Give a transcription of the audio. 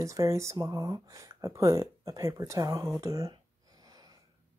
It's very small. I put a paper towel holder.